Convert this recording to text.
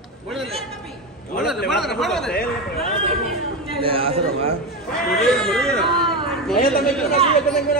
Muérdele, muérdele, muérdele, muérdele. Le hace nomás. Mordida, mordida. Ella también quiere una silla, también quiere.